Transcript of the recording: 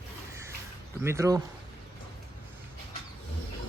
તો મિત્રો.